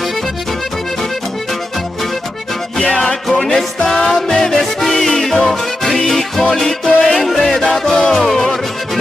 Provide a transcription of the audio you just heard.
Ya con esta me despido, frijolito enredador.